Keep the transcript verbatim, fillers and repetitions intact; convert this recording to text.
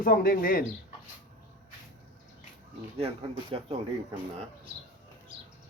ซ่องเด้งเด้นี่ เรียนพันบุจักซ่องเด้งทำนะ.